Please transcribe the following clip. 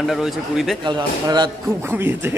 ঠান্ডা রয়েছে পুরীতে, কাল সারা রাত খুব ঘুমিয়েছে।